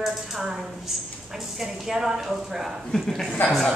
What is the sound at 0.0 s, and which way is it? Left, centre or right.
A woman's voice, centre.